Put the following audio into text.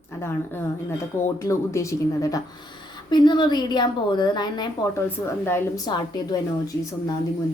അതാണ് ഇന്നത്തെ കോട്ടിൽ ഉദ്ദേശിക്കുന്നത് കേട്ടോ. അപ്പോൾ ഇന്ന് നമ്മൾ റീഡ് ചെയ്യാൻ പോകുന്നത് 99 പോർട്ടൽസ് എന്തായാലും സ്റ്റാർട്ട് ചെയ്തു എനർജീസ് 1-ാം തീയതി.